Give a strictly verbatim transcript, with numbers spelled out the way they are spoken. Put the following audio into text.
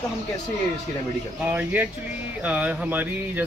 तो हम कैसे इसकी रेमेडी करते हैं? आ, ये एक्चुअली हमारी।